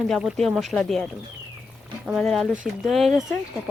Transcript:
যাবতীয় মশলা দিয়ে দেবো। আমাদের আলু সিদ্ধ হয়ে গেছে, তো।